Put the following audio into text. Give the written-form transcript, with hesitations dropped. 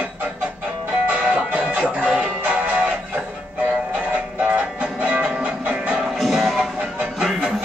Goddamn John Ray.